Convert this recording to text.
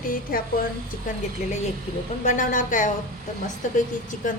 इथे आपण चिकन घेतलेलं आहे 1 किलो. पण बनवणार काय आहोत, तर मस्तपैकी चिकन.